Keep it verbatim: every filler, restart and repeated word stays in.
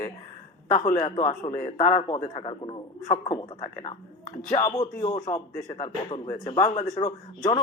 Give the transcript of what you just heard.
তাহলে এত আসলে তার আর পদে থাকার কোনো সক্ষমতা থাকে না। যাবতীয় সব দেশে তার পতন হয়েছে, বাংলাদেশেরও জন।